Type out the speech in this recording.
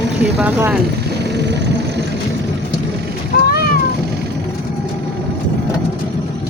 বাগান।